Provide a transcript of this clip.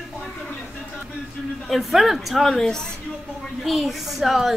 In front of Thomas, he saw